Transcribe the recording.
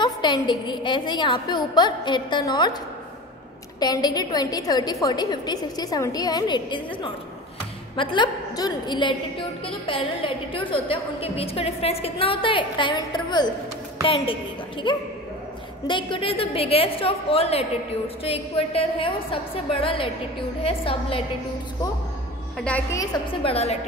Of 10 degree. ऐसे यहाँ पे ऊपर at the north 10 degree, 20, 30, 40, 50, 60, 70 and 80, this is north. मतलब जो लैटिट्यूड के जो पैरेलल लैटिट्यूड्स होते हैं उनके बीच का डिफरेंस कितना होता है, time interval 10 degree का, ठीक है। The equator is the biggest of all latitudes. जो इक्वेटर है वो सबसे बड़ा लैटिट्यूड है, सब लैटिट्यूड्स को हटा के ये सबसे बड़ा लैटिट्यूड।